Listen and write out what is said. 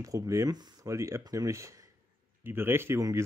Problem, weil die App nämlich die Berechtigung, die